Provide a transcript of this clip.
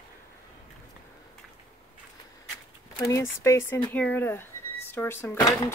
Plenty of space in here to store some garden